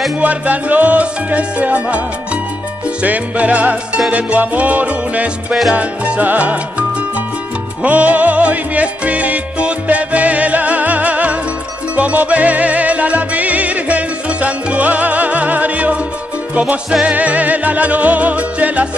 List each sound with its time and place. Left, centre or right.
0.2 s music: centre
7.8 s music: centre